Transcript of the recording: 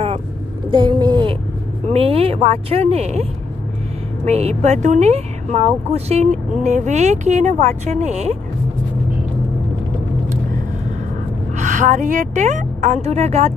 දැන් මේ වචනේ, මේ ඉපදුනේ මව් කුසින් නෙවේ කියන වචනේ හරියට අඳුනගත්.